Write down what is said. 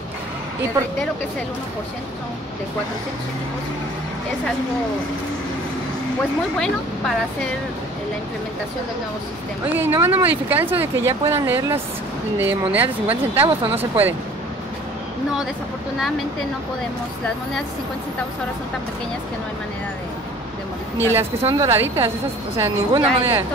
Les reitero que es el 1%, son de 400 equipos. Es algo pues muy bueno para hacer la implementación del nuevo sistema. Oiga, ¿y no van a modificar eso de que ya puedan leer las de monedas de 50 centavos o no se puede? No, desafortunadamente no podemos. Las monedas de 50 centavos ahora son tan pequeñas que no hay manera de modificar. Ni las que son doraditas, esas, o sea, ninguna moneda.